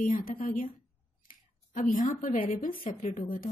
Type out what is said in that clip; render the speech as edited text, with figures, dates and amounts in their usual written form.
यहाँ तक आ गया। अब यहाँ पर वेरिएबल सेपरेट होगा, तो।